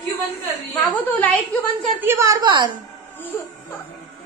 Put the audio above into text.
क्यों बंद कर रही है? बाबू तो लाइट क्यों बंद करती है बार बार?